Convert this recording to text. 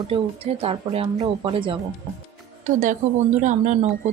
উঠে তারপরে আমরা ওপারে যাব। তো দেখো বন্ধুরা, আমরা নৌকো।